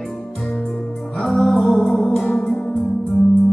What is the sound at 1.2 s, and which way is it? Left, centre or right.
Music, centre.